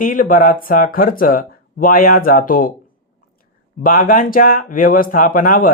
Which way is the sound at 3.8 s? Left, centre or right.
Left.